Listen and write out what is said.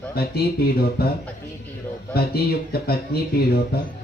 పతి పీడోప పతియుక్త పత్ని పీడోప.